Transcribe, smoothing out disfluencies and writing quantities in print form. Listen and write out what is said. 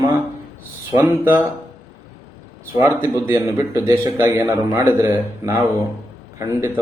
ಸ್ವಂತ ಸ್ವಾರ್ಥಿ ಬುದ್ಧಿಯನ್ನು ಬಿಟ್ಟು ದೇಶಕ್ಕಾಗಿ ಏನಾದ್ರು ಮಾಡಿದರೆ ನಾವು ಖಂಡಿತ.